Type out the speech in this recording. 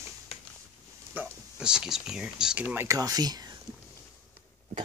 Oh, excuse me here, just getting my coffee.